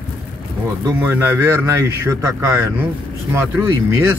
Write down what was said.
Вот, думаю, наверное, еще такая. Ну, смотрю, и место.